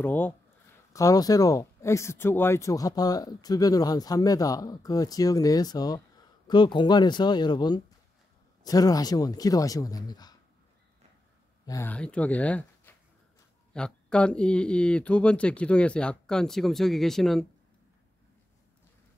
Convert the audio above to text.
가로 세로 X축 Y축 합하 주변으로 한 3m 그 지역 내에서 그 공간에서 여러분 절을 하시면, 기도하시면 됩니다. 예, 이쪽에 약간 이 두 번째 기둥에서 약간 지금 저기 계시는.